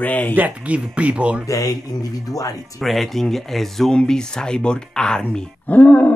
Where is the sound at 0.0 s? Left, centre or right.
Left.